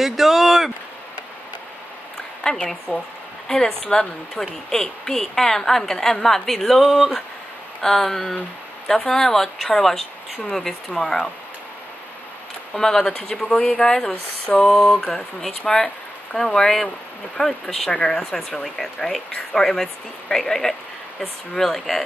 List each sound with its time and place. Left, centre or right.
0.0 s speech: centre
2.4 s speech: centre
12.7 s speech: centre